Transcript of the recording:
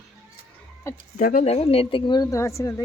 দেখো দেখো, নেট থেকে বেরোতে পারছি না।